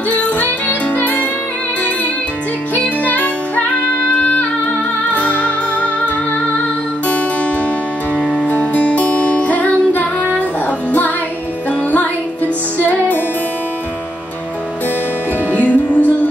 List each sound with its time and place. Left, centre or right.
0.1 s music: left
3.0 s music: left
8.5 s music: left
12.7 s music: left
15.5 s music: left